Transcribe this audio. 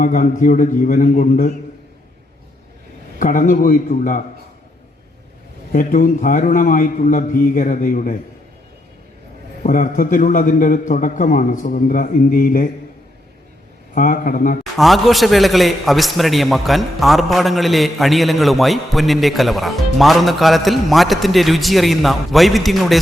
ഗാന്ധിയുടെ ജീവനം കൊണ്ട് കടന്നുപോയിട്ടുള്ള ഏറ്റവും ദാരുണമായിട്ടുള്ള ഭീകരതയുടെ ഒരർത്ഥത്തിലുള്ള അതിന്റെ ഒരു തുടക്കമാണ് സ്വതന്ത്ര ഇന്ത്യയിലെ ആ കടന്ന. ആഘോഷവേളകളെ അവിസ്മരണീയമാക്കാൻ ആർഭാടങ്ങളിലെ അണിയലങ്ങളുമായി പൊന്നിന്റെ കലവറ. മാറുന്ന കാലത്തിൽ മാറ്റത്തിന്റെ രുചിയറിയുന്ന വൈവിധ്യങ്ങളുടെ.